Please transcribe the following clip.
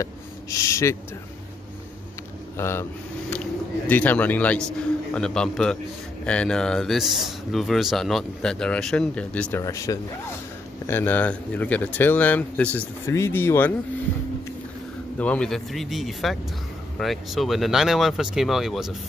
Shaped daytime running lights on the bumper, and these louvers are not that direction, they're this direction. And you look at the tail lamp, this is the 3D one, the one with the 3D effect, right? So when the 991 first came out, it was a